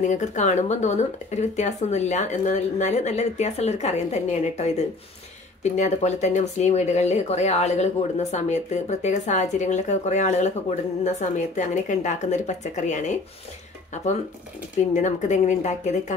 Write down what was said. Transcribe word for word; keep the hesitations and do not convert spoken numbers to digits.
നിങ്ങൾക്ക് കാണുമ്പം തോന്നും ഒരു വ്യത്യാസമൊന്നുമില്ല, എന്നാൽ എന്നാലും നല്ല വ്യത്യാസമുള്ളൊരു കറിയും തന്നെയാണ് കേട്ടോ ഇത്. പിന്നെ അതുപോലെ തന്നെ മുസ്ലിം വീടുകളിൽ കുറേ ആളുകൾ കൂടുന്ന സമയത്ത്, പ്രത്യേക സാഹചര്യങ്ങളിലൊക്കെ കുറേ ആളുകളൊക്കെ കൂടുന്ന സമയത്ത് അങ്ങനെയൊക്കെ ഉണ്ടാക്കുന്ന ഒരു പച്ചക്കറിയാണ്. അപ്പം പിന്നെ നമുക്കിതെങ്ങനെ ഉണ്ടാക്കിയത്.